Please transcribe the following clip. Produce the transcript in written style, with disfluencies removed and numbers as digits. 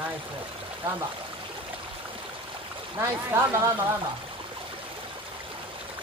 ナイス。ガンバ。ナイス、ガンバガンバガンバ。